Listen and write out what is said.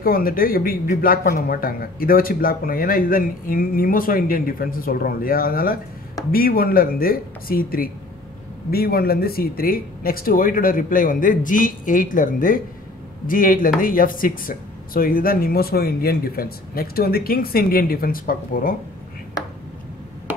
வந்துட்டு எப்படி இப்படி பிளாக் பண்ண மாட்டாங்க, இதை வச்சு பிளாக் பண்ணுவாங்க. ஏன்னா இதுதான் நிமோசோ இந்தியன் டிஃபென்ஸ்னு சொல்கிறோம் இல்லையா. அதனால் B1லேருந்து C3, B1லேருந்து C3. Next ஒயிட்டோட reply வந்து G8லேருந்து F6. So இதுதான் நிமோசோ Indian defence. Next வந்து Kings Indian defence பார்க்க போகிறோம்.